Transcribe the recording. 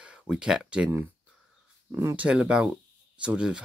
We kept in until about sort of